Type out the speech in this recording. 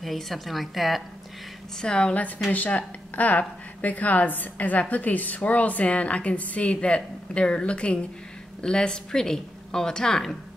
something like that. So let's finish up, because as I put these swirls in, I can see that they're looking less pretty all the time.